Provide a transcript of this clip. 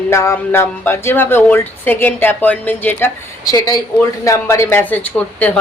নাম, নাম্বার, যেভাবে old second appointment যেটা, সেটাই ওল্ড নাম্বারে মেসেজ করতে হয়।